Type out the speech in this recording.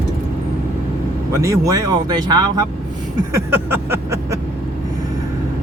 วันนี้หวยออกแต่เช้าครับ